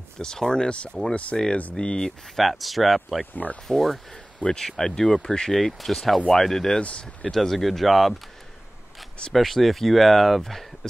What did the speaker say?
This harness, I want to say, is the FatStrap like Mark IV, which I do appreciate just how wide it is. It does a good job, especially if you have